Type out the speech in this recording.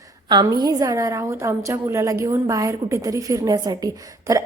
आम्हीही जाणार आहोत आमच्या मुलाला घेऊन बाहेर कुठेतरी फिरण्यासाठी. तर.